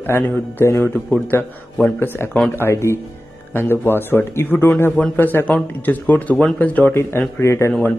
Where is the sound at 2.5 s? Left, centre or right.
Left.